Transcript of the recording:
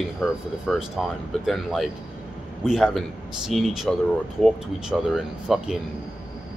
Her for the first time, but then like we haven't seen each other or talked to each other in fucking